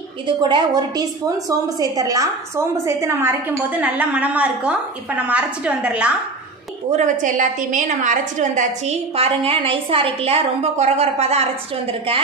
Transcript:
இது கூட 1 டீஸ்பூன் சோம்பு சேர்த்துடலாம். சோம்பு சேர்த்து நம்ம அரைக்கும் போது நல்லா மணமாக இருக்கும். இப்போ நம்ம அரைச்சிட்டு வந்துடலாம். ஊற வச்ச எல்லாத்தையுமே நம்ம அரைச்சிட்டு வந்தாச்சு. பாருங்கள், நைஸாக அரைக்கல, ரொம்ப கொரகொரப்பாக தான் அரைச்சிட்டு வந்திருக்கேன்.